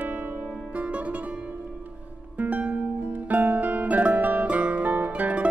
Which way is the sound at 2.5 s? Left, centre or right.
Right.